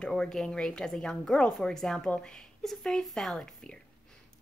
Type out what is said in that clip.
Or gang raped as a young girl, for example, is a very valid fear.